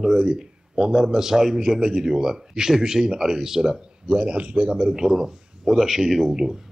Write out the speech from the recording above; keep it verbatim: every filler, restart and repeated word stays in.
Öyle değil. Onlar mesaib üzerine gidiyorlar. İşte Hüseyin aleyhisselam, yani Hazreti Peygamber'in torunu, o da şehit oldu.